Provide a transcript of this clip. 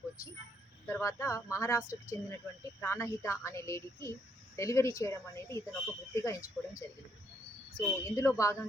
వచ్చి తర్వాత మహారాష్ట్రకు చెందినటువంటి ప్రాణహిత అనే లేడీకి డెలివరీ చేయడం అనేది ఇతను ఒక వృత్తిగా ఎంచుకోవడం జరిగింది. సో ఇందులో భాగంగా.